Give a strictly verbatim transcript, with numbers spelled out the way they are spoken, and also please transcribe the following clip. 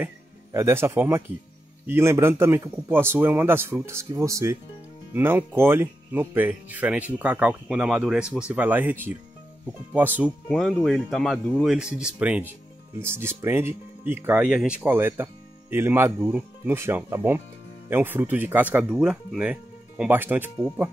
É dessa forma aqui. E lembrando também que o cupuaçu é uma das frutas que você não colhe no pé, diferente do cacau, que quando amadurece você vai lá e retira. O cupuaçu, quando ele está maduro, ele se desprende. Ele se desprende e cai e a gente coleta ele maduro no chão, tá bom? É um fruto de casca dura, né? Com bastante polpa.